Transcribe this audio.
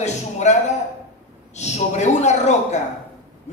De su morada sobre una roca.